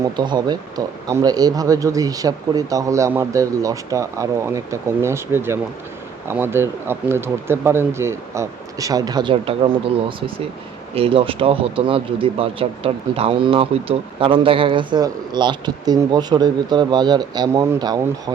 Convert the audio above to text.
মতো হবে। তো আমরা এইভাবে যদি হিসাব করি তাহলে আমাদের লসটা আরও অনেকটা কমে আসবে। যেমন আমাদের আপনি ধরতে পারেন যে 60,000 টাকার মতো লস হয়েছে। এই লসটাও হতো না যদি বাজারটা ডাউন না হইতো। কারণ দেখা গেছে লাস্ট 3 বছরের ভিতরে বাজার এমন ডাউন হয়।